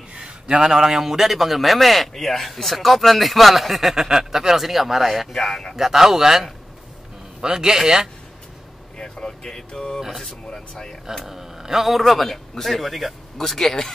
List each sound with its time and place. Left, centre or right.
0.7 s a man's voice: centre
3.9 s speech: centre
5.3 s a man's voice: centre
5.8 s a man's voice: centre
8.9 s a sound: left
9.7 s speech: left
9.9 s a man's voice: centre
11.2 s a man's voice: centre
12.0 s a man's voice: centre
13.5 s a man's voice: centre